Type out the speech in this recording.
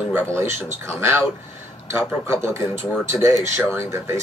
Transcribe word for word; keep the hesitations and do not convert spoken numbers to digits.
Revelations come out. Top Republicans were today showing that they